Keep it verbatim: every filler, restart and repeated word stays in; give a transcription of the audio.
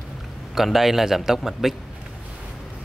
Còn đây là giảm tốc mặt bích.